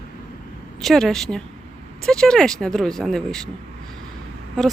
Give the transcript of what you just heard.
Черешня. Це черешня, друзі, а не вишня.